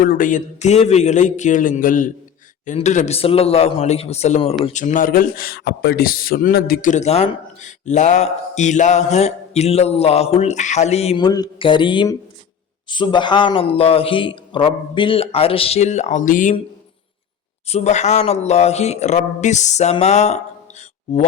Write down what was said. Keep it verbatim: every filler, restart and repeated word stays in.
உங்களுடைய தேவைகளை கேளுங்கள் என்று நபி ஸல்லல்லாஹு அலைஹி வஸல்லம் அவர்கள் சொன்னார்கள். அப்படி சொன்ன திக்ரு தான் லா இலாஹ இல்லல்லாஹுல் ஹலீமுல் கரீம் சுபஹானல்லாஹி ரப்பில் அர்ஷில் அலீம் சுபஹானல்லாஹி ரப்பிஸ் சமா.